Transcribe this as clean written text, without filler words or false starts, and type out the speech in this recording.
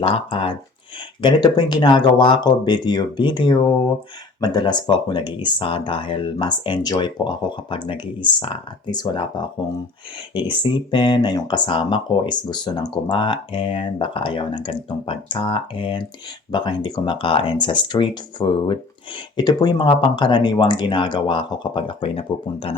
Lakad. Ganito po yung ginagawa ko, video-video. Madalas po ako nag-iisa dahil mas enjoy po ako kapag nag-iisa. At least wala pa akong iisipin na yung kasama ko is gusto ng kumain, baka ayaw ng ganitong pagkain, baka hindi kumakain sa street food. Ito po yung mga pangkaraniwang ginagawa ko kapag ako'y napupunta.